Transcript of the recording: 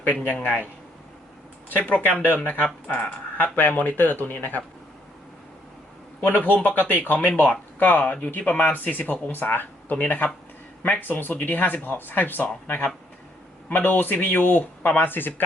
เป็นยังไง ใช้โปรแกรมเดิมนะครับHardware Monitor ตัวนี้นะครับ อุณหภูมิปกติของเมนบอร์ดก็อยู่ที่ประมาณ 46 องศาตรงนี้นะครับ max สูงสุดอยู่ที่ 56 52 นะครับ มาดู CPU ประมาณ